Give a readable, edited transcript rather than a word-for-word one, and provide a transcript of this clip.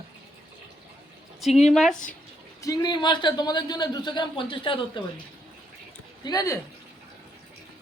চিংড়ি মাছ? চিংড়ি মাছটা তোমাদের জন্য 200 গ্রাম 50 টাকা ধরতে পারি, ঠিক আছে?